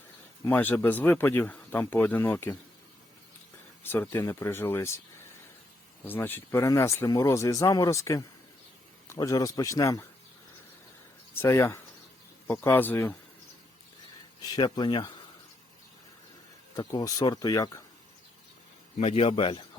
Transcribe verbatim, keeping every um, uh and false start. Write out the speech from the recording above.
Майже без випадів, там поодинокі сорти не прижились. Значить, перенесли морози і заморозки. Отже, розпочнемо. Це я показую щеплення такого сорту, як Медіабель.